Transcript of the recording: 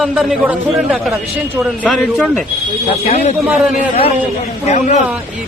అందరినీ కూడా చూడండి, అక్కడ విషయం చూడండి. సునీల్ కుమార్ అనే అతను ఇప్పుడు ఉన్న ఈ